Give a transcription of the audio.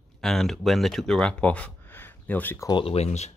And when they took the wrap off, they obviously caught the wings.